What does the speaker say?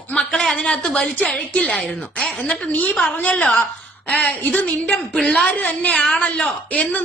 മക്കളെ അതിനകത്ത് വലിച്ചഴക്കില്ലായിരുന്നു. എന്നിട്ട് നീ പറഞ്ഞല്ലോ, ഇത് നിന്റെ പിള്ളേര് തന്നെയാണല്ലോ എന്ന്.